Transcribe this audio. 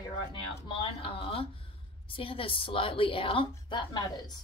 Right now, mine are, see how they're slightly out? That matters.